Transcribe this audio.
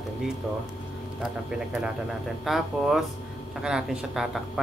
Dito, lahat ng pinagkalatan natin. Tapos, tsaka natin siya tatakpan.